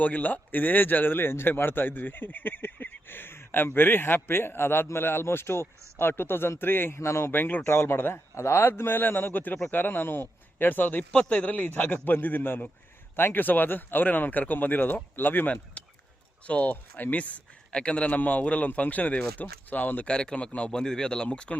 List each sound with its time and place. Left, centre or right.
0.0 s speech: left
7.3 s speech: left
8.8 s speech: left
11.1 s speech: left
15.8 s a sound: left
16.4 s a man's voice: left
20.1 s a man's voice: centre